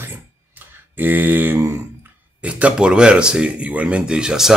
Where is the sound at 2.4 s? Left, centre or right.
Centre.